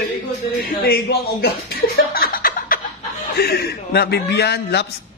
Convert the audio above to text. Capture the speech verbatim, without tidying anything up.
Ligo ang ugat. Na Bibian, Laps.